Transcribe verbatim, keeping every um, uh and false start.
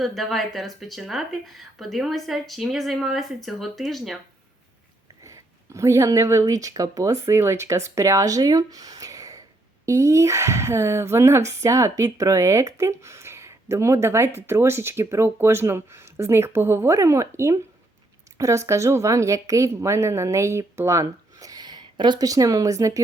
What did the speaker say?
Давайте розпочинати. Подивимося, чим я займалася цього тижня. Моя невеличка посилочка з пряжею. І е, вона вся під проекти. Тому давайте трошечки про кожну з них поговоримо і розкажу вам, який в мене на неї план. Розпочнемо ми з напів.